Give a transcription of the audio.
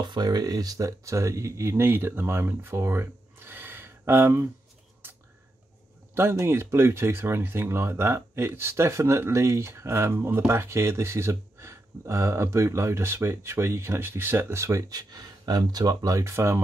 Software it is that you need at the moment for it. Don't think it's Bluetooth or anything like that. It's definitely on the back here. This is a bootloader switch where you can actually set the switch to upload firmware.